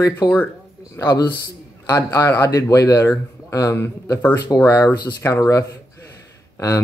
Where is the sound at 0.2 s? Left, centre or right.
Left.